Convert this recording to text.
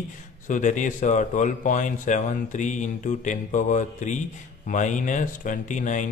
So that is 12.73 into 10 power 3 minus 29.